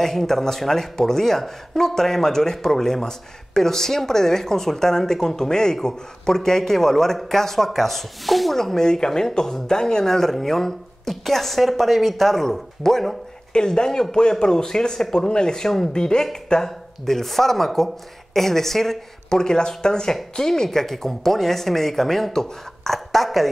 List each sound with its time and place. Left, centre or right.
0.0 s speech: centre
8.5 s a woman's voice: centre